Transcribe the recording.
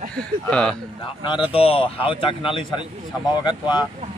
ᱟᱨ ᱱᱚᱣᱟ ᱨᱮᱫᱚ ᱦᱟᱣ ᱪᱟᱠᱷᱱᱟ ᱞᱤᱧ ᱥᱟᱢᱵᱟᱣ ᱟᱠᱟᱫ ᱠᱚᱣᱟ᱾